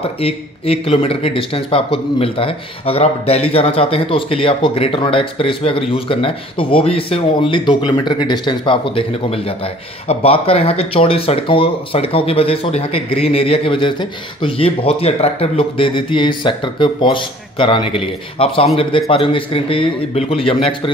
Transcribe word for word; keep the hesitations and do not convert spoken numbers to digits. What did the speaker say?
एक एक किलोमीटर के डिस्टेंस पे आपको मिलता है। अगर आप दिल्ली जाना चाहते हैं तो उसके लिए आपको greater Noida express way अगर यूज़ करना है तो वो भी इससे ओनली दो किलोमीटर के डिस्टेंस पे आपको देखने को मिल जाता है। अब बात करें यहाँ के चौड़े सड़कों सड़कों की वजह से और यहाँ के ग्रीन एरिया की वजह से, तो ये बहुत ही अट्रैक्टिव लुक दे देती है इस सेक्टर को पॉश कराने के लिए। आप सामने भी देख पा रहे होंगे स्क्रीन पे, बिल्कुल यमुना एक्सप्रेस।